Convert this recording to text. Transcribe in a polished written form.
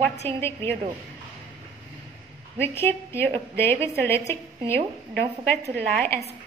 Watching this video. We keep you updated with the latest news. Don't forget to like and